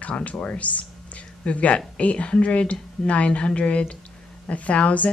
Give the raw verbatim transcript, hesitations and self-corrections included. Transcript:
Contours. We've got eight hundred, nine hundred, a thousand.